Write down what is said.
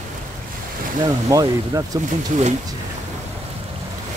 Now I might even have something to eat.